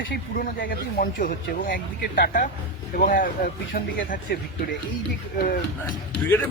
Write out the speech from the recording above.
সেই পুরোনো জায়গাতেই মঞ্চ হচ্ছে এবং একদিকে টাটা এবং পিছন দিকে থাকছে ভিক্টোরিয়া। এই যে ব্রিগেডের।